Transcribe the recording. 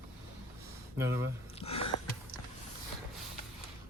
Merhaba.